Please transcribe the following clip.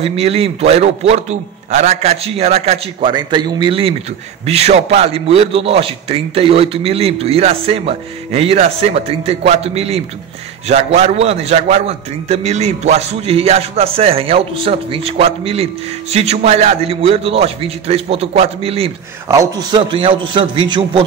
Milímetros. Aeroporto Aracati, em Aracati, 41 milímetros. Bixopá, Limoeiro do Norte, 38 milímetros. Iracema, em Iracema, 34 milímetros. Jaguaruana, em Jaguaruana, 30 milímetros. Açude Riacho da Serra, em Alto Santo, 24 milímetros. Sítio Malhado, em Limoeiro do Norte, 23,4 milímetros. Alto Santo, em Alto Santo, 21.